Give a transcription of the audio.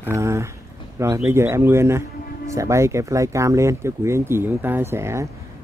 Rồi bây giờ em Nguyên sẽ bay cái flycam lên cho quý anh chị chúng ta sẽ.